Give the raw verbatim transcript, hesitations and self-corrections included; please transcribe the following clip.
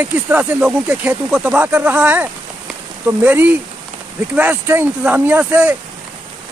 किस तरह से लोगों के खेतों को तबाह कर रहा है। तो मेरी रिक्वेस्ट है इंतज़ामिया से।